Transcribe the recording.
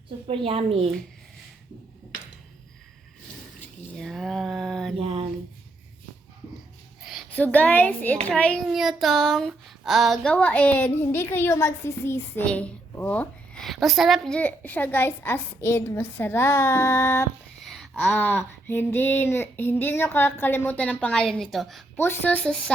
Super yummy. Yan. Yan. So guys, i-try nyo tong gawain. Hindi kayo magsisisi. Oh. Masarap siya, guys, as in masarap. Hindi nyo kakalimutan ang pangalan nito. Puso sa.